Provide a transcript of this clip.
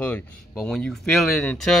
But when you feel it and touch